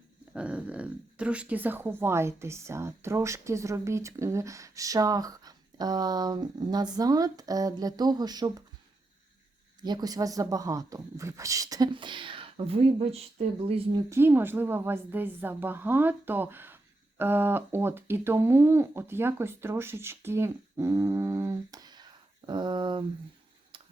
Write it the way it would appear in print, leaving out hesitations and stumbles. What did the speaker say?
Трошки заховайтеся, трошки зробіть шаг назад для того, щоб якось вас забагато, вибачте. Вибачте, близнюки, можливо, вас десь забагато. От, і тому от якось трошечки.